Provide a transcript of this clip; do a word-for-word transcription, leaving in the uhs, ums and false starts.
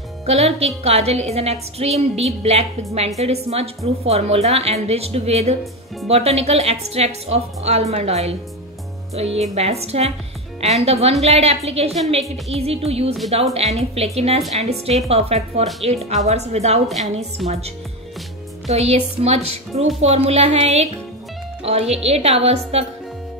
Color Kick Kajal is an extreme deep black pigmented smudge proof formula enriched with botanical extracts of almond oil. तो ये best है। And the one glide application make it easy to use without any flakiness and stay perfect for eight hours without any smudge. तो ये smudge proof formula है एक, और ये eight hours तक।